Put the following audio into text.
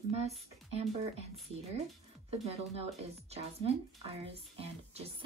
musk, amber, and cedar. The middle note is jasmine, iris, and